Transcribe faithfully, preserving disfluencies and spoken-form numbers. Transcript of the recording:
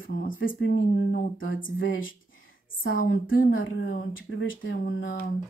Frumos. Veți primi noutăți, vești sau un tânăr, în ce privește un